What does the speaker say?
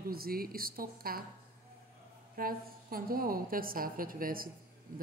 Produzir, estocar para quando a outra safra tivesse.